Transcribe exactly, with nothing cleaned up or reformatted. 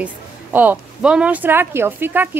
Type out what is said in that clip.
Ó, vou mostrar aqui, ó. Fica aqui.